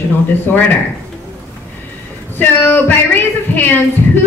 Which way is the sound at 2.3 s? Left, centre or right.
Left.